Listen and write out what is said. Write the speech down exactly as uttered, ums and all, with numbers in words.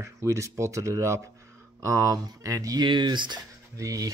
We just bolted it up, um, and used the